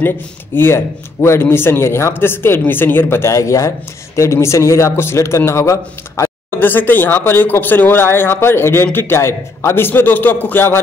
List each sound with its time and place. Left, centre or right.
0.6 s speech: left
6.6 s speech: left